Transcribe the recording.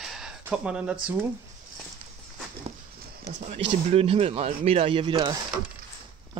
Kommt man dann dazu, dass man, wenn ich den blöden Himmel mal einen Meter hier wieder